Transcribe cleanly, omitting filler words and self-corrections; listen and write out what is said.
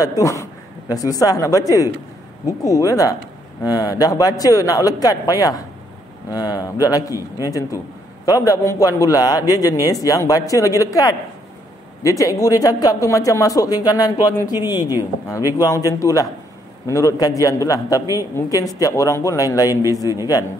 Satu, dah susah nak baca buku, ya tak? Dah baca nak lekat payah. Budak lelaki dia macam tu. Kalau budak perempuan pula, dia jenis yang baca lagi lekat. Dia cikgu dia cakap tu macam masuk telinga kanan keluar telinga kiri je. Lebih kurang macam tu lah menurut kajian tu lah. Tapi mungkin setiap orang pun lain-lain bezanya kan.